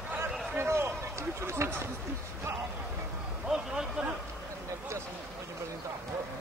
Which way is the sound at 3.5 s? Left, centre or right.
Centre.